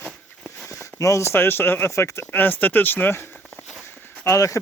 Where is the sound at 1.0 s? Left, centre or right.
Left.